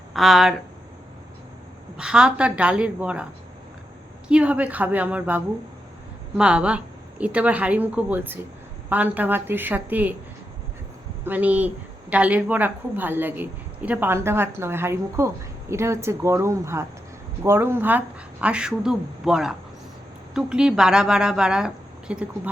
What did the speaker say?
আর ভাত আর ডালের বড়া কীভাবে খাবে আমার বাবু? বাবা, এটা আবার হাঁড়িমুখো বলছে পান্তা ভাতের সাথে মানে ডালের বড়া খুব ভাল লাগে। এটা পান্তা ভাত নয় হাঁড়িমুখো, এটা হচ্ছে গরম ভাত, গরম ভাত আর শুধু বড়া, টুকলি বাড়া বাড়া বাড়া খেতে খুব।